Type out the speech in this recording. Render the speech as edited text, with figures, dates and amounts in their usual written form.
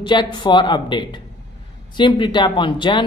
Check for update. Simply tap on